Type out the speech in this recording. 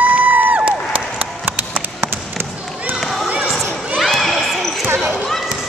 Same time.